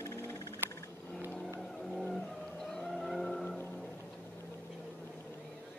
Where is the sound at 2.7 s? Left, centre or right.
Centre.